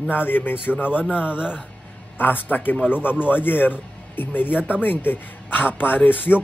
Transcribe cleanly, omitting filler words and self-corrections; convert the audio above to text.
Nadie mencionaba nada hasta que Malón habló ayer. Inmediatamente apareció.